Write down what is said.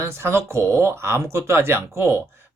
사놓고 아무것도 하지 않고.